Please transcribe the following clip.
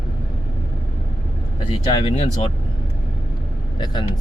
ก็สิจ่ายเป็นเงินสด แต่คัน